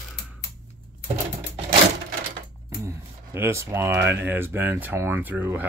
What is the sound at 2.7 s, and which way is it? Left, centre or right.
Speech, centre.